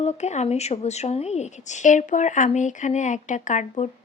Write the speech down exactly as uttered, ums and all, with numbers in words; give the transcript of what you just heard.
আমি সবুজ রঙেই রেখেছি। এরপর আমি এখানে একটা কার্ডবোর্ড।